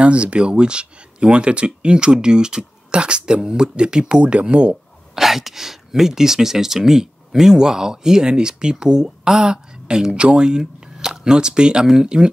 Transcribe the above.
Bill, which he wanted to introduce to tax the people the more. Like, make this make sense to me. Meanwhile, he and his people are enjoying not paying. I mean, even